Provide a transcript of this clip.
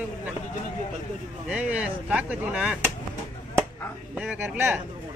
Stock வச்சுக்கண்ணா. தேவைக்கா இருக்குல்ல.